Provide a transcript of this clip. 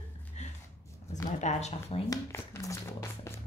That was my bad shuffling.